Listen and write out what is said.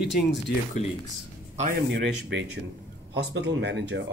Greetings, dear colleagues. I am Niresh Bechan, Hospital Manager